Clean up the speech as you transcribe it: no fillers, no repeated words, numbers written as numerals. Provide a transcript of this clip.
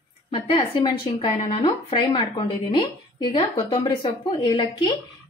ಮತ್ತು ಹಸಿಮೆಣಸಿನ್ಕಾಯಿನ ನಾನು ಫ್ರೈ ಮಾಡ್ಕೊಂಡಿದ್ದೀನಿ. ಈಗ ಕೊತ್ತಂಬರಿ ಸೊಪ್ಪು, ಏಲಕ್ಕಿ,